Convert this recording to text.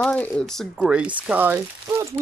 It's a gray sky, but we